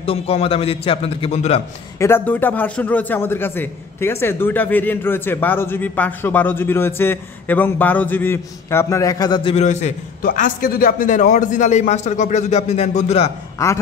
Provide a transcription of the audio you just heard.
একদম কমা দামে দিচ্ছি আপনাদেরকে বন্ধুরা। এটা দুইটা ভার্সন রয়েছে আমাদের কাছে, ঠিক আছে, দুইটা ভেরিয়েন্ট রয়েছে, 12 জিবি 512 জিবি রয়েছে এবং 12 জিবি আপনার 1000 জিবি রয়েছে। তো আজকে যদি আপনি দেন অরিজিনাল এই মাস্টার কপিটা যদি আপনি নেন বন্ধুরা,